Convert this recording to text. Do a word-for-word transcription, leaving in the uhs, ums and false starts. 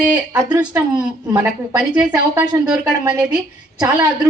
అదృష్టం, మనకు పనిచేసే అవకాశం దొరకడం అనేది చాలా అదృష్టం.